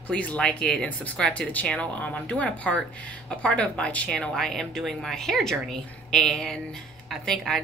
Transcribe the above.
Please like it and subscribe to the channel. I'm doing a part of my channel. I am doing my hair journey, and I think I